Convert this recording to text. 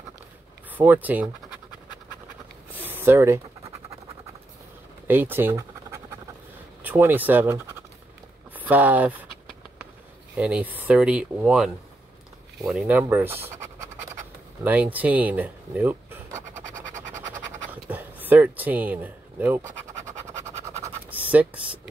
14, 30, 18, 27, 5, and a 31. Winning numbers. 19, nope. 13, nope. 6,